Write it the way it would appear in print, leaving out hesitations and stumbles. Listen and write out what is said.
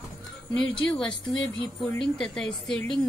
निर्जीव वस्तुएं भी पुल्लिंग तथा स्त्रीलिंग।